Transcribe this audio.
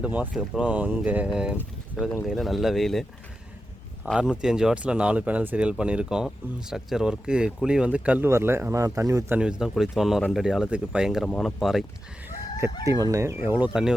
2 மாதத்துக்கு அப்புறம் இங்கே சிவகங்கையில் நல்ல வெயில். 605 வாட்ஸில் 4 பேனல் சீரியல் பண்ணியிருக்கோம். ஸ்ட்ரக்சர் ஒர்க்கு குழி வந்து கல் வரல, ஆனால் தண்ணி ஊற்றி தண்ணி ஊற்றி தான் குழி தோண்டணும். 2 அடி ஆழத்துக்கு பயங்கரமான பாறை, கட்டி மண். எவ்வளோ தண்ணி.